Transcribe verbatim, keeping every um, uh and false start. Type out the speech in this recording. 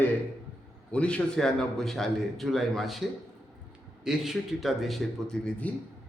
উনিশশো ছিয়ানব্বই সালে জুলাই মাসে একষট্টিটা দেশের প্রতিনিধি।